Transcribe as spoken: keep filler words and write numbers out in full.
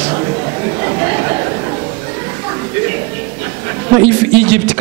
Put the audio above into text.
Now, if Egypt